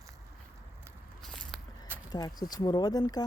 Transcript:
Так, тут смородинка.